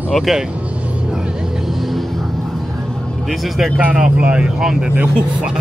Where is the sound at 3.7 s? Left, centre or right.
Centre.